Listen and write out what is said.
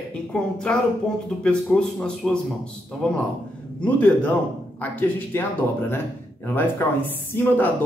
Encontrar o ponto do pescoço nas suas mãos. Então vamos lá, ó. No dedão, aqui a gente tem a dobra, né? Ela vai ficar, ó, em cima da